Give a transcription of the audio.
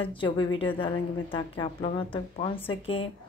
जो भी वीडियो डालेंगे मैं ताकि आप लोगों तक पहुंच सके।